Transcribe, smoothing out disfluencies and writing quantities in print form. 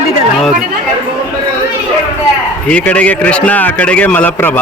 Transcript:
ಹೌದು, ಈ ಕಡೆಗೆ ಕೃಷ್ಣ, ಆ ಕಡೆಗೆ ಮಲಪ್ರಭಾ.